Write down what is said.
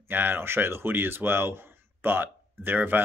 And I'll show you the hoodie as well, but they're available.